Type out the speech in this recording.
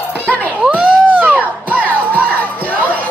Let me show you what I wanna do.